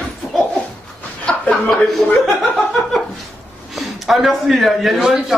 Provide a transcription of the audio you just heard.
Elle me répond. Ah merci, il y a Johan qui a